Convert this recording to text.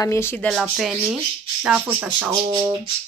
Am ieșit de la Penny, dar a fost așa o